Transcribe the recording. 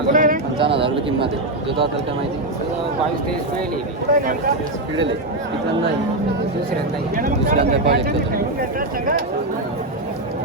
55,000 रुपये किंमत आहे. जो दाताला काय माहिती? 22-23 पिळली. पिढेल आहे. कितव्यांदा आहे? दुसऱ्यांदा. दुसऱ्यांदा. पाहू शकता तुम्ही.